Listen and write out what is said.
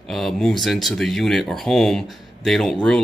moves into the unit or home, they don't realize.